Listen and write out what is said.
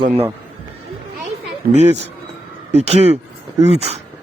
Benden. 1, 2, 3.